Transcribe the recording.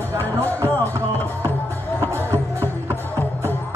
การนกนอกกอก